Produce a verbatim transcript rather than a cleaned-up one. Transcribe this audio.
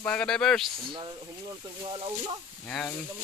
Mga ka-divers. Humlon ito mga alauna. Yan.